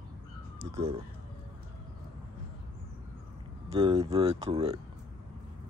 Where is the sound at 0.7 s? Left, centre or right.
Centre.